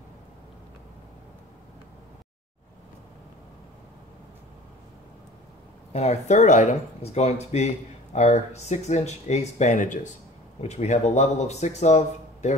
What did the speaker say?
And our third item is going to be our 6-inch ACE bandages, which we have a level of 6 of. They're